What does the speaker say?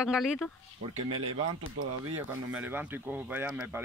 Cangalito? Porque me levanto todavía, cuando me levanto y cojo para allá, me parece.